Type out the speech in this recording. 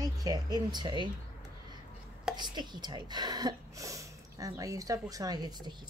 Make it into sticky tape. I use double-sided sticky